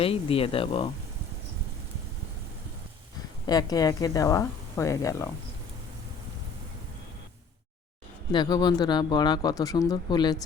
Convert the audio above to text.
দিয়ে দেব। একে একে দেওয়া হয়ে গেল। দেখো বন্ধুরা, বড়া কত সুন্দর ফুলেছে।